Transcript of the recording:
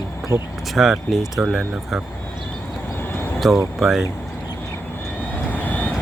ภพชาตินี้เท่านั้นนะครับ ต่อไป